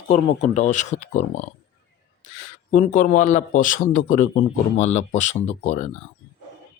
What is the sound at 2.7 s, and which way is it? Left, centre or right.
Speech, left.